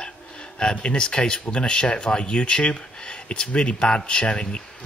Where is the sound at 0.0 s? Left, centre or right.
Left.